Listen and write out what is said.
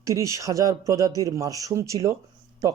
30,000 প্রজাতির মাশরুম ছিল।